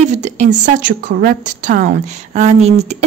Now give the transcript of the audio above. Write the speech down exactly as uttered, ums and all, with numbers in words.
Lived in such a corrupt town. راني.